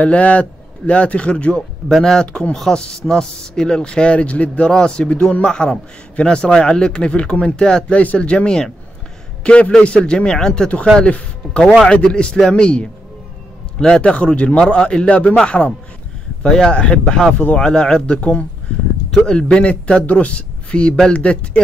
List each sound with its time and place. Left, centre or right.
0.0 s a man's voice: left
1.9 s a man's voice: centre; by 4.6 s left
4.6 s a man's voice: centre
11.0 s a man's voice: left
18.0 s a man's voice: left
19.4 s a man's voice: left